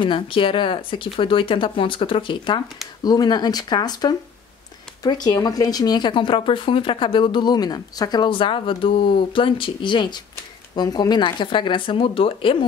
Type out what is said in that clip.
Que era, esse aqui foi do 80 pontos que eu troquei, tá? Lumina Anticaspa. Porque uma cliente minha quer comprar o perfume pra cabelo do Lumina. Só que ela usava do Plant. E, gente, vamos combinar que a fragrância mudou e muito.